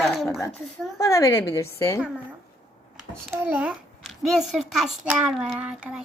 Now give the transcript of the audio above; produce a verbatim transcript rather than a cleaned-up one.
Dağıtmadan. Kutusunu. Bana verebilirsin. Tamam. Şöyle bir sürü taşlar var arkadaşlar.